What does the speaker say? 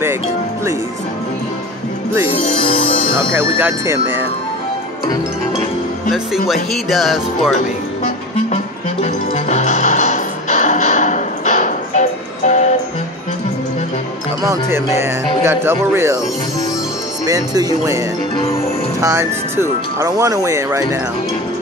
Begging, please. Please. Okay, we got Tinman. Let's see what he does for me. Come on, Tin Man. We got double reels. Spin till you win. Times two. I don't want to win right now.